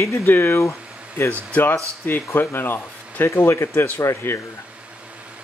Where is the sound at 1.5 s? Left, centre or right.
Left.